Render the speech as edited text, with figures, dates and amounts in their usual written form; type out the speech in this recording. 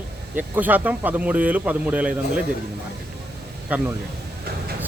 ఎక్కువ శాతం 13,000, 13,500 జరిగింది మార్కెట్ కర్నూలు.